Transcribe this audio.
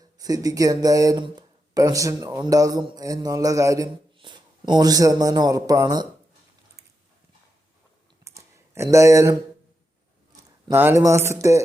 സ്ഥിതിക്ക് എന്തായാലും പെൻഷൻ ഉണ്ടാകും എന്നുള്ള കാര്യം 100% ഉറപ്പാണ്. എന്തായാലും 4 മാസത്തെ.